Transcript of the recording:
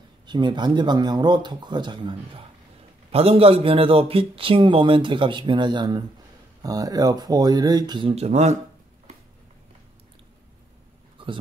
힘의 반대 방향으로 토크가 작용합니다. 파동각이 변해도 pitching moment의 값이 변하지 않는 airfoil의 기준점은 그것은